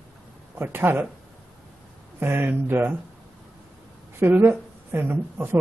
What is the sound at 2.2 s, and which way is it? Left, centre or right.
Speech, right.